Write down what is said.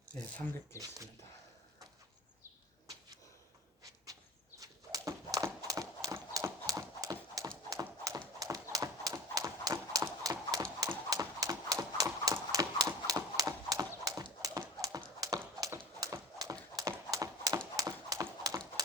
네, 300개 있습니다.